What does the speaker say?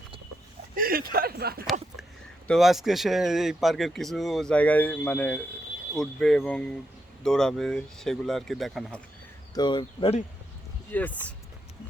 তো আজকে সে এই পার্কের কিছু জায়গায় মানে উঠবে এবং দৌড়াবে, সেগুলো আর কি দেখানো হবে। তো রেডি? ইয়েস।